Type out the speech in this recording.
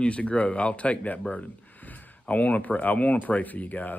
To grow. I'll take that burden. I want to pray for you guys.